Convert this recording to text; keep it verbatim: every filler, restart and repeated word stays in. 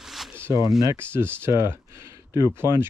So next is to do a plunge.